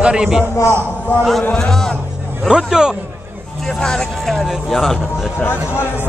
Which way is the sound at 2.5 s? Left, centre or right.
Centre.